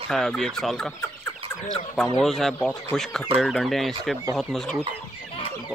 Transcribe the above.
है अभी 1 साल का। पामोज है, बहुत खुश खपरेल डंडे हैं इसके, बहुत मजबूत।